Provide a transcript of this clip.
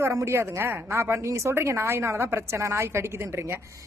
வர முடியாதுங்க. நீங்க சொல்றீங்க நாயினாலதான் பிரச்சனை, நாய் கடிக்குதுன்றீங்க.